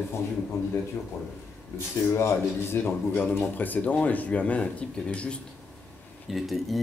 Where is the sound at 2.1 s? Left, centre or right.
Left; by 5.4 s centre.